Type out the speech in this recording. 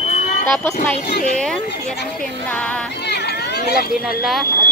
Tapos may tin. Yan ang tin na nila dinala. At